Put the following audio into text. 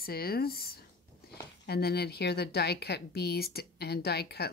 And then adhere the die cut bees and die cut